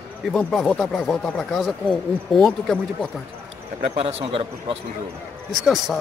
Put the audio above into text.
E vamos voltar para casa com um ponto que é muito importante. A preparação agora para o próximo jogo? Descansar.